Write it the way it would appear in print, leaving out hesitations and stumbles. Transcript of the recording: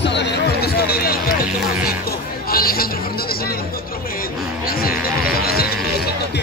Sale de la puerta escondida la pista número 5. Alejandro Fernández en el 4. La segunda.